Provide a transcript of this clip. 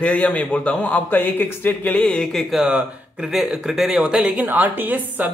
मैं बोलता हूँ। आपका एक एक स्टेट के लिए एक एक क्राइटेरिया होता है, लेकिन आरटीएस।